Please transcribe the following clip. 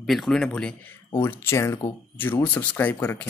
बिल्कुल ही ना भूलें और चैनल को ज़रूर सब्सक्राइब कर रखें।